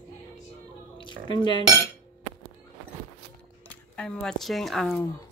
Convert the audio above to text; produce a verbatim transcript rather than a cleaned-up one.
And then, I'm watching um.